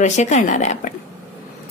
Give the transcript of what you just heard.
असे करणार आहे आपण.